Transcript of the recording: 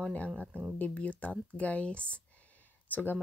Ni ang atong debutant, guys. So gamay.